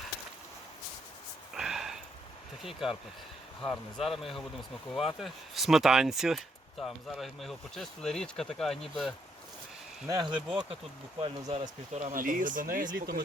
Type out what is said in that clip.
Такий карпик гарний. Зараз ми його будемо смакувати. В сметанці. Там, зараз ми його почистили. Річка така ніби не глибока, тут буквально зараз 1,5 метра глибини. Ліс Літом ми